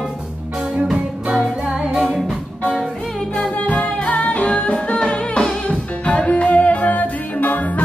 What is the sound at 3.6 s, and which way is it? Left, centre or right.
Music, left.